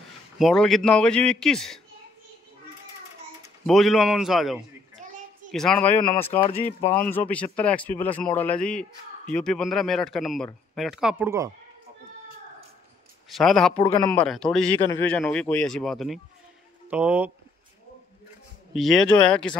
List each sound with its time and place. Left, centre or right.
0.4 s a man's voice: centre
3.6 s a man's voice: centre
5.0 s a sound: right
5.5 s a man's voice: centre
13.3 s a man's voice: centre
13.7 s a man's voice: centre
18.7 s a man's voice: centre